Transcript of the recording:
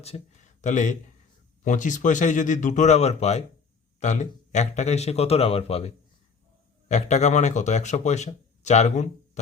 তাহলে 25 পয়সায় যদি দুটো রাবার পায়, তাহলে 1 টাকায় সে কত রাবার পাবে? 1 টাকা মানে কত? 100 পয়সা, 4 গুণ।